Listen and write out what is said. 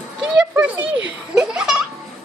Giddy up, horsey!